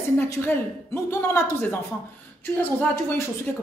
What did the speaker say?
C'est naturel. Nous, on a tous des enfants. Tu restes comme ça, tu vois une chaussure quelque